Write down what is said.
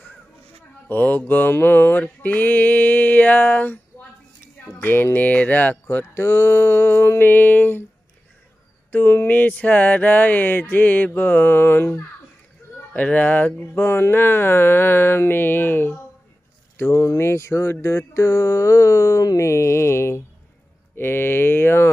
ও গো মোর পিয়া, জেনে রাখো তুমি, তুমি ছাড়া এ জীবন রাখব না আমি, তুমি শুধু তুমি এই।